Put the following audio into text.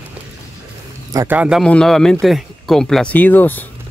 Acá andamos nuevamente complacidos.